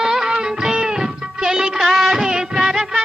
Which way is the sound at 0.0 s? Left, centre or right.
Centre.